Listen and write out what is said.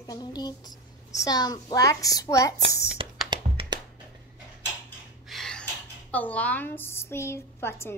You're gonna need some black sweats, a long sleeve button.